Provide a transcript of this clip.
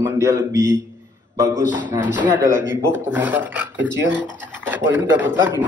Dia lebih bagus. Nah, di sini ada lagi box ternyata kecil. Oh, ini dapat lagi.